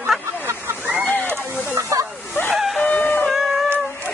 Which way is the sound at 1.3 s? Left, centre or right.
Right.